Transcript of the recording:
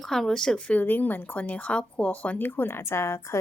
ความรู้สึก feeling เหมือนคนในครอบครัวคนที่คุณอาจจะเคย